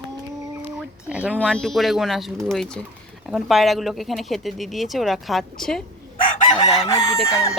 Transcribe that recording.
এখন 1 2 করে গোনা শুরু হয়েছে। এখন পায়রাগুলোকে এখানে খেতে দিয়ে দিয়েছে, ওরা খাচ্ছে। আর মুরগিটা কেমন।